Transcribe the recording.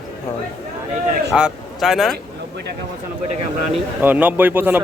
হ্যাঁ। আর এটা আর চায়না? 90 টাকা, 95 টাকা আমরা আনি। ও, 90 95।